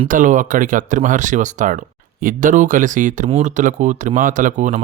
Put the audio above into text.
ఇంతలో అక్కడికి అత్రి మహర్షి వస్తాడు. ఇద్దరూ కలిసి త్రిమూర్తులకు త్రిమాతలకు.